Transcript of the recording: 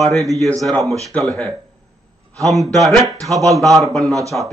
हमारे लिए जरा मुश्किल है, हम डायरेक्ट हवलदार बनना चाहते।